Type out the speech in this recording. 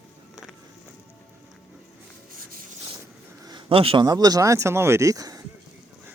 Ну що, наближається новий рік.